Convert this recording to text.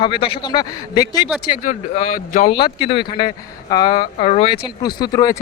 হবে। দর্শক, আমরা দেখতেই পাচ্ছি একজন জল্লাদ কিন্তু এখানে রয়েছেন, প্রস্তুত রয়েছেন।